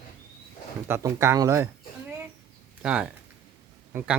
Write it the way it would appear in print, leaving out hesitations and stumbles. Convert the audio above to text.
ตัดตรงกลางเลย อันนี้ ใช่ กลาง